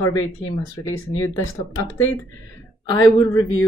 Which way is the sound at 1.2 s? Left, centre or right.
Centre.